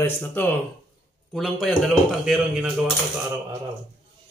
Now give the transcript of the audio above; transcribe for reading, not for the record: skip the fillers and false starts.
Rice na to. Kulang pa yan, dalawang kaldero ang ginagawa ko to araw-araw.